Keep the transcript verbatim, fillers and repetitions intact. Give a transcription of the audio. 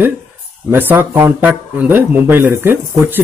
Mesa contact வந்து மும்பையில் இருக்கு. கொச்சி.